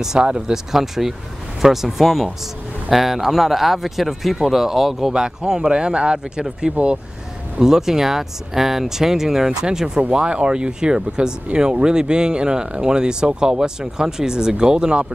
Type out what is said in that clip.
Inside of this country, first and foremost. And I'm not an advocate of people to all go back home, but I am an advocate of people looking at and changing their intention for why are you here? Because, you know, really being in one of these so-called Western countries is a golden opportunity.